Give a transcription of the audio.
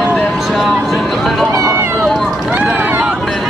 Themselves in the middle of a war that had not been.